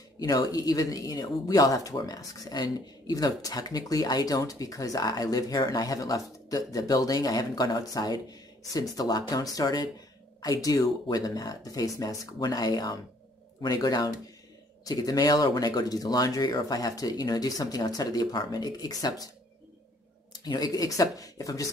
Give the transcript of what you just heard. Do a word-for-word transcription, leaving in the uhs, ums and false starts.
You know, even, you know, we all have to wear masks. And even though technically I don't, because I, I live here and I haven't left the, the building, I haven't gone outside since the lockdown started, I do wear the, ma- the face mask when I, um, when I go down to get the mail, or when I go to do the laundry, or if I have to, you know, do something outside of the apartment, except, you know, except if I'm just